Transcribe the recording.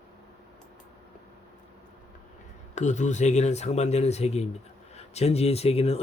그 두 세계는 상반되는 세계입니다. 전지의 세계는